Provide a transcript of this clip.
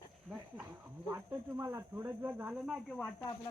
नाही, वाटतं तुम्हाला थोडे दिवस झालं ना की वाटतं आपल्या.